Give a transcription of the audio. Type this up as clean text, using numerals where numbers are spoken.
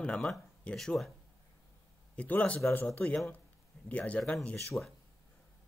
Nama Yeshua. Itulah segala sesuatu yang diajarkan Yeshua.